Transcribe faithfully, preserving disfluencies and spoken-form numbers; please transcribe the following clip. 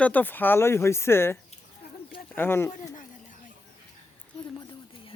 তো ভালোই হয়েছে এখন।